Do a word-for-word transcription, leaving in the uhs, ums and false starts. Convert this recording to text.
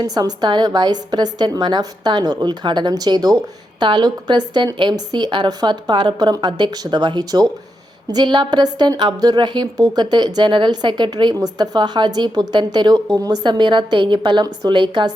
സംസ്ഥാന vice president Manaf Tanur ഉദ്ഘാടനം ചെയ്തു. താലൂക്ക് president M C അറഫാത്ത് പാറപ്പുറം അധ്യക്ഷത വഹിച്ചു. ജില്ലാ president Abdurahim Pookkath, general secretary Mustafa Haji Puthentheru, Ummu Sameera Thenhipalam, Sulaikha.